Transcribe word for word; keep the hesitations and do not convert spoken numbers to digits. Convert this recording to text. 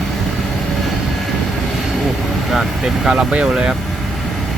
โอ้นั่นเต็มคาราเบลเลยครับ